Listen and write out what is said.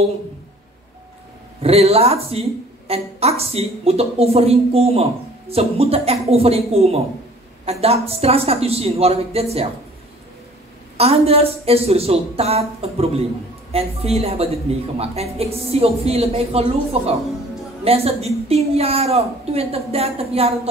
Relatie en actie moeten overeenkomen. Ze moeten echt overeenkomen. En daar straks gaat u zien waarom ik dit zeg. Anders is het resultaat een probleem. En velen hebben dit meegemaakt. En ik zie ook vele bijgelovigen. Mensen die 10 jaar, 20, 30 jaar.